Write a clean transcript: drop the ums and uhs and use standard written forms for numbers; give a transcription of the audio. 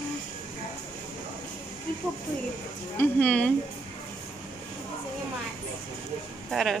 И попыт. Угу. Заниматься. Хорошо.